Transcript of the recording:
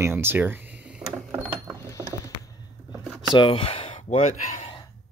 Hands here. So what